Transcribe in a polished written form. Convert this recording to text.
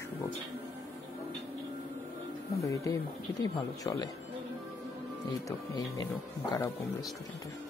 ভালো, এটাই ভালো চলে। এই তো এই মেনু গারাবুম রেস্টুরেন্টের।